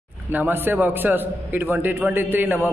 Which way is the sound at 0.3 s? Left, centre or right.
Right.